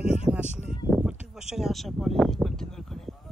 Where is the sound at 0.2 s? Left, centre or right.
Centre.